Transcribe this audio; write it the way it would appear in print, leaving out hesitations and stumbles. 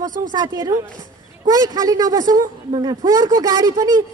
बसौँ साथीहरू, कोही खाली नबसौँ। फोहोरको गाडी पनि।